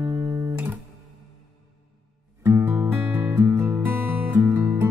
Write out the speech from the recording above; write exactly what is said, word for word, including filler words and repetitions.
(no speech)